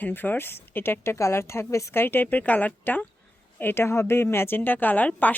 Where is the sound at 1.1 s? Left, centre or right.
Left.